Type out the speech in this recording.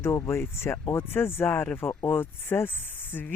Подобається оце зарево, оце.